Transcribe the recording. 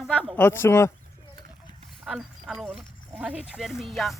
Var mı? At şuna. Al, al oğlum. Ona hiç vermiyor ya.